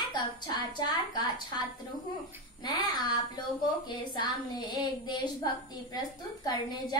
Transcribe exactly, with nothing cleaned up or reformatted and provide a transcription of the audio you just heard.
कक्षा चार का छात्र हूँ। मैं आप लोगों के सामने एक देशभक्ति प्रस्तुत करने जा।